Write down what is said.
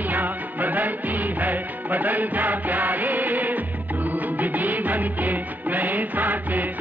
बदलती है, बदल जा प्यारे, तू भी जीवन के नए सांचे।